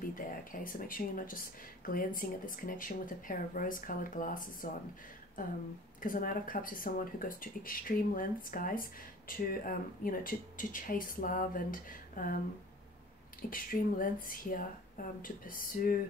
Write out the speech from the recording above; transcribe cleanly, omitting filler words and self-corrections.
Be there, okay? So make sure you're not just glancing at this connection with a pair of rose-colored glasses on, because the Knight of Cups is someone who goes to extreme lengths, guys, to you know, to chase love, and extreme lengths here to pursue.